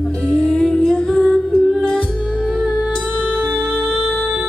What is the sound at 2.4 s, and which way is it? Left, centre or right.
Music, centre.